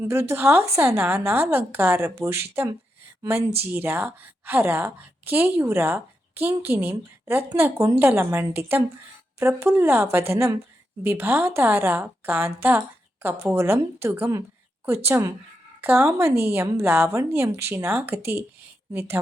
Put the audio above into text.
ಮೃದುಹಾಸ ನಾನಾಲಂಕಾರ ಭೂಷಿತಂ Manjeera ಹರ ಕೇಯೂರ ಕಿಂಕಿಣಿಂ ರತ್ನಕುಂಡಲಮಂಡಿತಂ ಪ್ರಫುಲ್ಲವದನಂ ಬಿಭಾತಾರ ಕಾಂತ ಕಪೋಲಂ ತುಗಂ ಕುಚಂ ಕಾಮನೀಯಂ ಲಾವಣ್ಯಂ ಕ್ಷೀಣಾಗತಿ.